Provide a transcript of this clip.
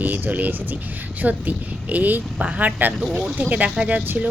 চলে এসেছি। সত্যি এই পাহাড়টা দূর থেকে দেখা যাচ্ছিল।